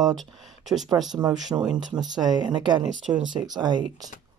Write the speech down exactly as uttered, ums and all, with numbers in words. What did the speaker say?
To express emotional intimacy. And again, it's two and six, eight.